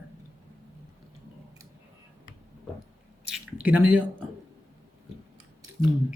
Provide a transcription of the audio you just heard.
กินน้ำเยอะๆ